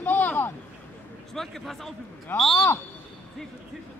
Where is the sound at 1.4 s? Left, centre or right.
Centre.